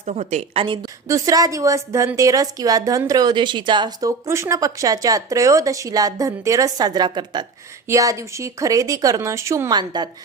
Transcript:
होते आणि दुसरा दिवस धनतेरस किंवा धनत्रयोदशीचा असतो. कृष्ण पक्षाच्या त्रयोदशीला धनतेरस साजरा करतात. या दिवशी खरेदी करणं शुभ मानतात.